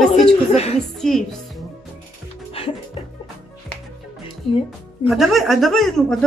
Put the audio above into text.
Косичку заплести и все. Нет. А давай, ну, а.